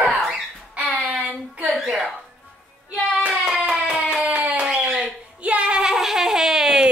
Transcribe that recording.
And good girl. Yay! Yay!